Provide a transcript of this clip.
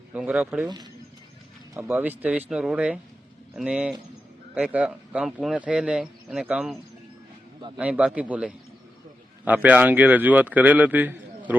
ડુંગરા ફળ્યું. આ 22-23નો રોડ છે અને કંઈ કામ પૂર્ણ થયેલ છે અને કામ અહીં બાકી બોલે. આપે આ અંગે રજૂઆત કરેલ હતી?